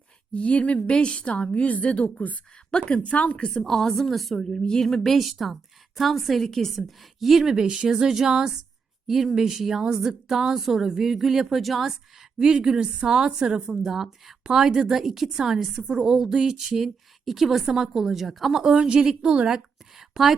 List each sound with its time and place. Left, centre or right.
0.3 s a woman's voice: left
2.6 s speech: left
3.0 s a woman's voice: left
3.5 s a woman's voice: centre
4.4 s a woman's voice: centre
4.8 s a woman's voice: centre
7.5 s a woman's voice: centre
12.4 s a woman's voice: right
13.8 s a woman's voice: centre
18.7 s a woman's voice: right
19.5 s a sound: centre